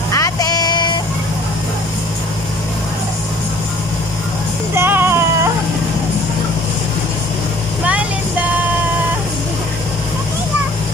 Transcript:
Ate! Linda! Bye, Linda!